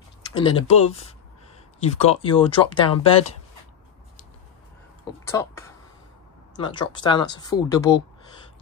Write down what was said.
And then above, you've got your drop down bed up top, and that drops down. That's a full double.